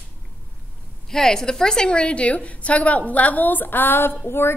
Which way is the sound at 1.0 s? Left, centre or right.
Centre.